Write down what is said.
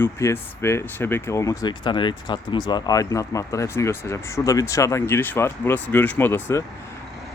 UPS ve şebeke olmak üzere iki tane elektrik hattımız var. Aydınlatma hatları, hepsini göstereceğim. Şurada bir dışarıdan giriş var. Burası görüşme odası.